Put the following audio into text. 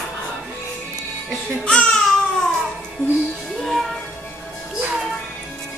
Yeah.